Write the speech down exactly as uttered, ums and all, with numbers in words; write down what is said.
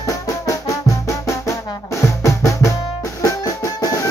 (no speech)